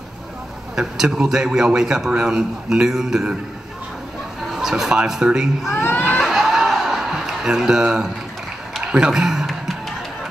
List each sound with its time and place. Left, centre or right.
0.7 s a man's voice: centre
4.5 s a man's voice: centre
5.8 s music: left
6.0 s snicker: centre
8.8 s a man's voice: centre
9.5 s music: centre